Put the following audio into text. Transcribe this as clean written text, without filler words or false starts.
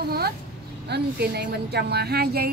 Hết. Nên kỳ này mình trồng 2 dây.